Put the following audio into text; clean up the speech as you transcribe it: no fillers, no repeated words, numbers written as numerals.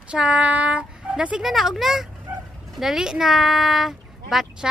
Batcha. Dasig na naog na. Dali na. Batcha.